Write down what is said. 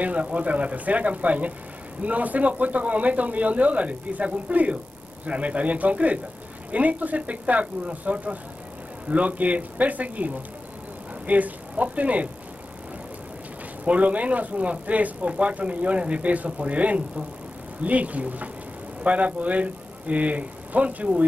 Una tercera campaña, nos hemos puesto como meta $1 millón y se ha cumplido. Es una meta bien concreta. En estos espectáculos nosotros lo que perseguimos es obtener por lo menos unos 3 o 4 millones de pesos por evento líquidos para poder contribuir.